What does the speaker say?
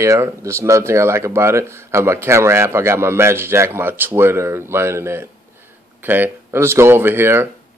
Here, there's another thing I like about it. I have my camera app. I got my MagicJack, my Twitter, my internet. Okay, now let's go over here.